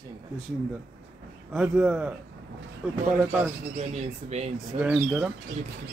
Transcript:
30 درهم. هذا الطليطات فوقانيين 70 درهم. 70 درهم. هذيك.